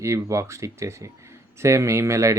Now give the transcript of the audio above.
ఈ box tick చేసి same email ID.